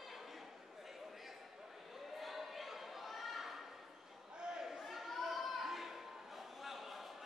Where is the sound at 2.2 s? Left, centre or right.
Centre.